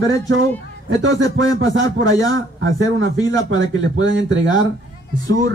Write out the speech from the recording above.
Show. Entonces pueden pasar por allá, hacer una fila para que les puedan entregar su